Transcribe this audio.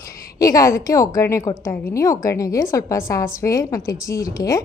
ಈಗ ಅದಕ್ಕೆ ಒಗ್ಗರಣೆ ಕೊಡ್ತಾಯಿದ್ದೀನಿ. ಒಗ್ಗರಣೆಗೆ ಸ್ವಲ್ಪ ಸಾಸಿವೆ ಮತ್ತು ಜೀರಿಗೆ.